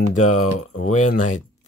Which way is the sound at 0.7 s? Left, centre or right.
Left.